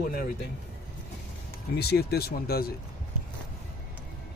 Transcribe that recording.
And everything. Let me see if this one does it.